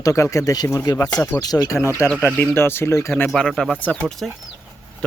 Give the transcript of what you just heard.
গতকালকে দেশি মুরগির বাচ্চা ফুটছে, ওইখানেও 13টা ডিম দেওয়া ছিল, ওইখানে 12টা বাচ্চা ফুটছে। তো।